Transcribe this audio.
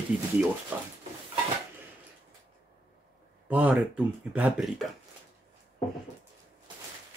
Piti ostaa. Paarettu paprika.